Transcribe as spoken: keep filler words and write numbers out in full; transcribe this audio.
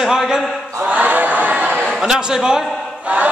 Hi again. Bye. And now say bye. Bye.